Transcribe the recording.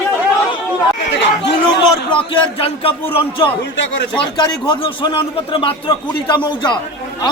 2 নম্বর ব্লকের জানকাপুর অঞ্চল সরকারি ঘোষণা অনুপত্রে মাত্র 20টা মৌজা।